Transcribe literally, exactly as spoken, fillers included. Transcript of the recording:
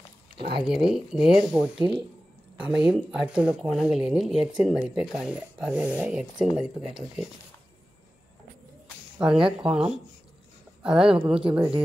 ஆகியவை நேர்கோட்டில் அமையும் அடுத்துள்ள கோணங்கள் எனில் எக்ஸின் மதிப்பை காண்க. பாருங்கள், இதில் எக்ஸின் மதிப்பு கேட்டிருக்கு. பாருங்கள், கோணம் அதாவது நமக்கு நூற்றி எண்பது டிகிரி.